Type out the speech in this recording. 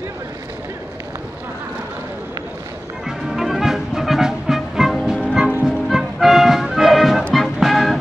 (no speech)